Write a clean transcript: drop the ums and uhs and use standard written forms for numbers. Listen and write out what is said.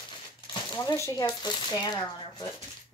I wonder if she has the scanner on her foot.